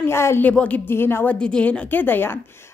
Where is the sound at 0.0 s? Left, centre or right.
Left.